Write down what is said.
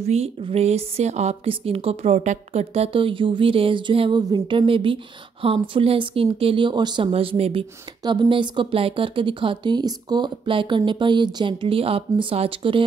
UV rays से आपकी skin को प्रोटेक्ट करता है। तो यूवी रेज जो है वो विंटर में भी हार्मफुल है स्किन के लिए और समर्स में भी। तो अब मैं इसको अप्लाई करके दिखाती हूँ। इसको अप्लाई करने पर ये जेंटली आप मसाज करें।